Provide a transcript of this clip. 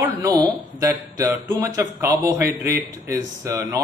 All know that too much of carbohydrate is not